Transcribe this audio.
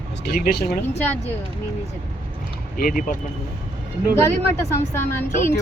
Designation madam? Incharge manager. A department madam? Gavimath సంస్థానానికి.